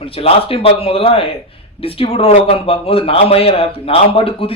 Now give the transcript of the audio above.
Last time பார்க்கும்போதெல்லாம் டிஸ்ட்ரிபியூட்டரோட உட்காந்து பார்க்கும்போது நான் பயங்கர ஹாப்பி. நான் பாட்டு குதி.